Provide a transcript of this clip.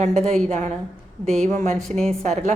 കണ്ടത് ഇതാണ്: ദൈവം മനുഷ്യനെ സരള.